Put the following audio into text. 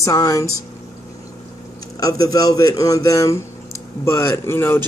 Signs of the velvet on them, but you know,